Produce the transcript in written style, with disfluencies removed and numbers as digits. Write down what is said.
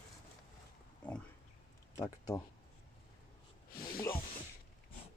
O, tak to wygląda.